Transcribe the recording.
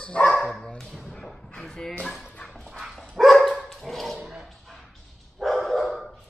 That's a good one. Is there?